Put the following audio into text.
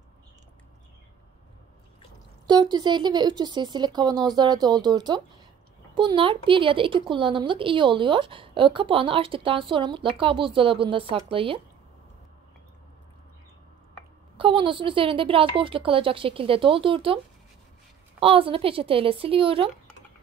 450 ve 300 cc'lik kavanozlara doldurdum. Bunlar bir ya da iki kullanımlık iyi oluyor. Kapağını açtıktan sonra mutlaka buzdolabında saklayın. Kavanozun üzerinde biraz boşluk kalacak şekilde doldurdum. Ağzını peçeteyle siliyorum.